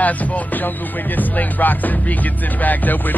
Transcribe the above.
Asphalt jungle where you sling rocks and Regans and Baghdad with.